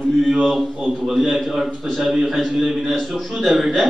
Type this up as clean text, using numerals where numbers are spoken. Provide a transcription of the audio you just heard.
ئۆيى يوق، ئولتۇرغىلى ياكى ئارتۇقچە بىر خەجلىگۈدەك بىر نەرسە يوق. شۇ دەۋردە.